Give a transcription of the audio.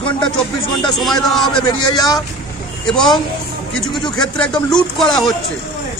ঘন্টা 24 ঘন্টা সময় দেওয়া হবে, বেরিয়ে যা। এবং কিছু কিছু ক্ষেত্রে একদম লুট করা হচ্ছে।